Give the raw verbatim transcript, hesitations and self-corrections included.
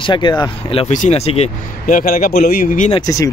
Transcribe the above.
Ya queda en la oficina, así que lo voy a dejar acá porque lo vi bien accesible.